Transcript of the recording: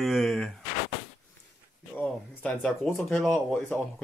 Ja, ist ein sehr großer Teller, aber ist auch noch.